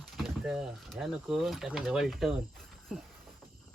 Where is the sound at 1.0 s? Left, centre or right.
Centre.